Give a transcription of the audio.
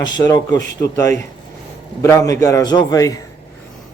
Szerokość tutaj bramy garażowej.